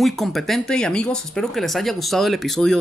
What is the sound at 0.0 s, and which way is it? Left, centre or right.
Speech, centre.